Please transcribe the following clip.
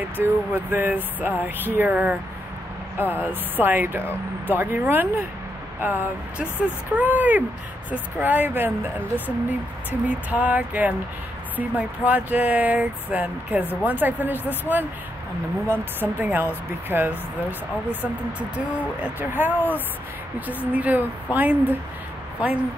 I do with this here side doggy run. Just subscribe and listen to me talk and see my projects, and because once I finish this one, I'm gonna move on to something else, because there's always something to do at your house. You just need to find.